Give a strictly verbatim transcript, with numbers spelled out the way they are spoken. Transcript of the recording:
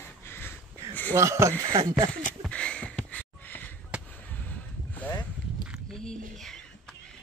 Wow, hagdanan. Eh?